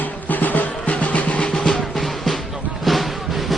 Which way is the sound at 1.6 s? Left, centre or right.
Centre.